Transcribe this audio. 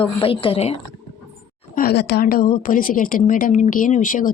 ಬೈತಾರೆ. ಆಗ ತಾಂಡವು ಪೊಲೀಸಿಗೆ ಹೇಳ್ತಾನೆ, ಮೇಡಮ್, ನಿಮ್ಗೆ ಏನು ವಿಷಯ.